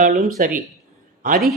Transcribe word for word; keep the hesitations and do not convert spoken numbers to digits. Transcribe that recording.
சரி, அதிக.